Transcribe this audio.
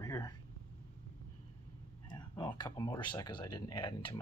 Here. Yeah. Oh, a couple motorcycles I didn't add into